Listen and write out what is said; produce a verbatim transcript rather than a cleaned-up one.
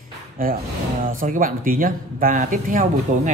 Uh, sorry các bạn một tí nhé. Và tiếp theo buổi tối ngày.